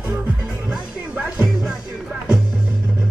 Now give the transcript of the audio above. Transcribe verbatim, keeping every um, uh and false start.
Embaixo, embaixo, embaixo, embaixo.